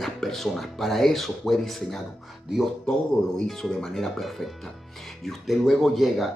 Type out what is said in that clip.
Las personas. Para eso fue diseñado. Dios todo lo hizo de manera perfecta. Y usted luego llega.